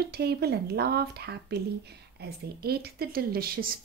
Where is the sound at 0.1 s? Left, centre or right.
Right.